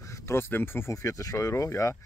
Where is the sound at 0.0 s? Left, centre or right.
Left.